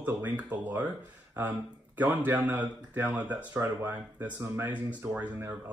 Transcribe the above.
The link below. Go and download that straight away. There's some amazing stories in there of